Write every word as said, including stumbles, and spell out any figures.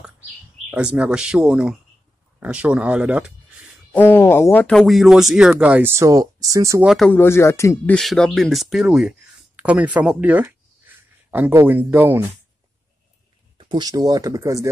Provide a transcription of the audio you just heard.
As me I go show you, I show you all of that. Oh, a water wheel was here, guys. So since the water wheel was here, I think this should have been the spillway coming from up there and going down to push the water, because they